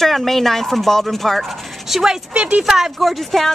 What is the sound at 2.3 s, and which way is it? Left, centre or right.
Speech, right.